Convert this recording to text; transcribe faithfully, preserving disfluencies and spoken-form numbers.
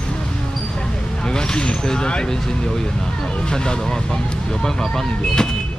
没关系，你可以在这边先留言啊，我看到的话帮有办法帮你留，帮你留。